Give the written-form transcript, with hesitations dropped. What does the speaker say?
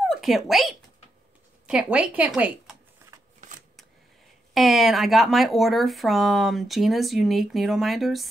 Can't wait. Can't wait, can't wait. And I got my order from Gina's Unique Needleminders.